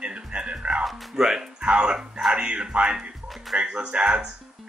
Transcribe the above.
independent route. Right. How do you even find people? Like Craigslist ads?